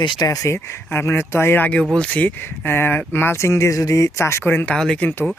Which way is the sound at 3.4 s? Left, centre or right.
Left.